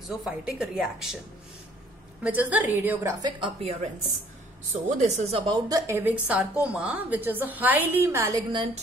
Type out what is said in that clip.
Exophytic reaction, which is the radiographic appearance. So this is about the Ewing sarcoma, which is a highly malignant